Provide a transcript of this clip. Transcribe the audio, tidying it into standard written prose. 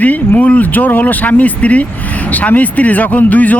মূল জোর হলো স্বামী স্ত্রী। স্বামী স্ত্রী যখন দুইজন।